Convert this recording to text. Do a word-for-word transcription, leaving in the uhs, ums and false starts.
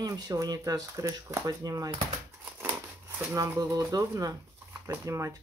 Унитаз, крышку поднимать, чтобы нам было удобно поднимать.